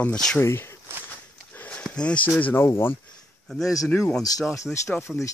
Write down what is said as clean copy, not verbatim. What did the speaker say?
On the tree. There's an old one, and there's a new one starting. They start from these